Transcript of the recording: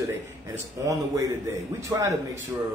And it's on the way today. We try to make sure.